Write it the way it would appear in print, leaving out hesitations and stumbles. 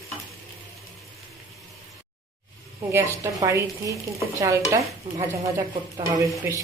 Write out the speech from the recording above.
গ্যাসটা বাড়িয়ে দিয়ে কিন্তু চালটা ভাজা ভাজা করতে হবে বেশ।